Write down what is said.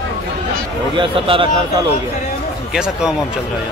हो गया 17-18 साल हो गया। कैसा काम वाम चल रहा है?